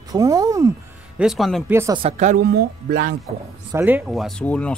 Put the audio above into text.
¡Pum! Es cuando empieza a sacar humo blanco, ¿sale? O azul, no